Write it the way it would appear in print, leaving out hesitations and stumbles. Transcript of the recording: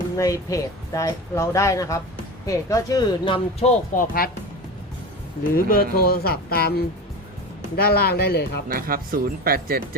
ในเพจได้เราได้นะครับ เพจก็ชื่อนำโชคฟอร์พัท หรือเบอร์โทรศัพท์ตาม ด้านล่างได้เลยครับ นะครับ 087